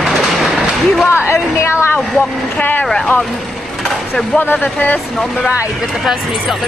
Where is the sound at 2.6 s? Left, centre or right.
Left.